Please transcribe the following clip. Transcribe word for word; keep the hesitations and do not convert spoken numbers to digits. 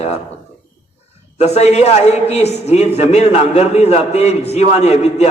होते. तसं हे आहे की ही जमीन नांगरली जाते जीव आणि अविद्या.